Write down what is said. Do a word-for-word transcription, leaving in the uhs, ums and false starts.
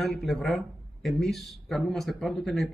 Άλλη πλευρά, εμείς καλούμαστε πάντοτε να